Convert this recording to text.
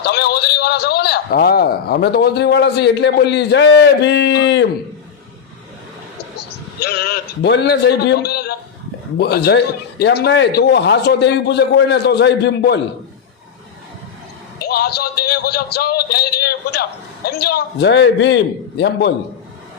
તમે ઓજરી વાળા છો ને? હા, અમે તો ઓજરી વાળા છીએ એટલે બોલીએ જય ભીમ. બોલ ને જય ભીમ. જય એમ નહીં, તું હાસો દેવી પૂજક હોય ને તો જય ભીમ બોલ. હું હાસો દેવી પૂજક છું, જય દેવી પૂજક, સમજો. જય ભીમ એમ બોલ.